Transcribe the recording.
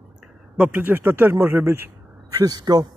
Bo przecież to też może być wszystko.